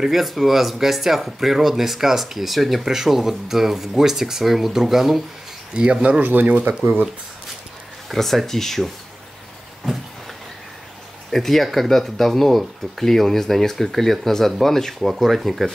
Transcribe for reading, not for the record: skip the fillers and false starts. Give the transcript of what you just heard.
Приветствую вас в гостях у природной сказки. Сегодня пришел вот в гости к своему другану и обнаружил у него такую вот красотищу. Это я когда-то давно клеил, не знаю, несколько лет назад баночку, аккуратненько.